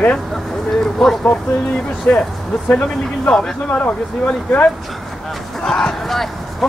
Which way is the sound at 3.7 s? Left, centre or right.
Left.